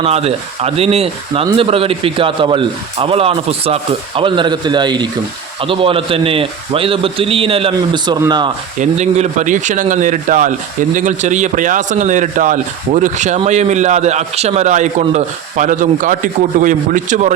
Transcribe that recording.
കാണാതെ അതിന് നന്ദി പ്രകടിപ്പിക്കാത്തവൾ, അവളാണ് ഫുസാഖ്, അവൾ നരകത്തിലായിരിക്കും. അതുപോലെ തന്നെ വൈദബ്തുലീന ലം യബ്സുർന, എന്തെങ്കിലും പരീക്ഷണങ്ങൾ നേരിട്ടാൽ, എന്തെങ്കിലും ചെറിയ പ്രയാസങ്ങൾ നേരിട്ടാൽ ഒരു ക്ഷമയുമില്ലാതെ അക്ഷമരായിക്കൊണ്ട് പലതും കാട്ടിക്കൂട്ടുകയും വിളിച്ചു.